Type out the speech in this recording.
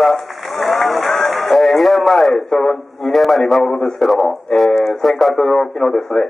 2年前、ちょうど2年前の今頃ですけども、尖閣沖のですね、